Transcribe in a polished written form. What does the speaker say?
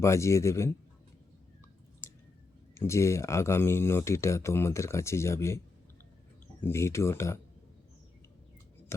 বাজিয়ে দেবেন, যে আগামী নোটিটা তোমাদের কাছে যাবে ভিডিওটা।